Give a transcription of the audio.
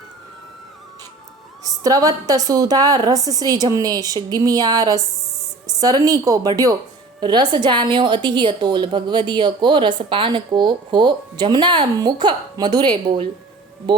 સ્ત્રવત સુધા રસ શ્રી જમનેશ, ગિમિયા રસ સરની કો બઢ્યો, રસ જામ્યો અતિહિ અતોલ. ભગવદીય કો રસપાન કો હો, જમના મુખ મધુરે બોલ.